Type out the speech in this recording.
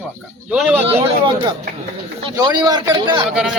Johnny Walker. Johnny Walker.